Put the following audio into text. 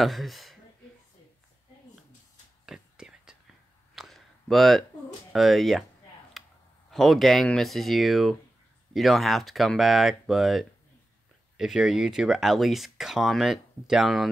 God damn it. But, yeah. Whole gang misses you. You don't have to come back, but if you're a YouTuber, at least comment down on